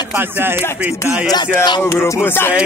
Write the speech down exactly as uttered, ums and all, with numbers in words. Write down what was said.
Passe a respeitar, esse é o grupo cem.